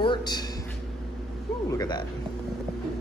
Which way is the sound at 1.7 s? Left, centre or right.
Centre.